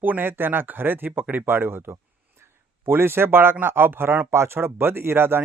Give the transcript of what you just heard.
પપ્પુને તેના ઘરેથી પકડી પાડ્યો હતો. પોલીસે બાળકના અપહરણ પાછળ બદ ઇરાદાની